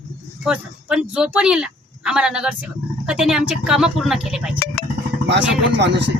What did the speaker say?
हो सर, पण जो पण येईल ना आम्हाला नगरसेवक, का त्यांनी आमचे कामं पूर्ण केले पाहिजे. मग असं कोण माणूस आहे?